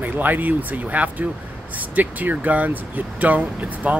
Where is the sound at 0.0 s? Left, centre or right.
Right.